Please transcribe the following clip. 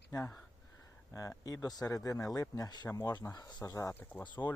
І до середини липня ще можна сажати квасолю.